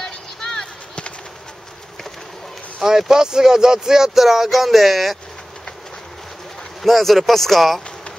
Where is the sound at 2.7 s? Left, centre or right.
Centre.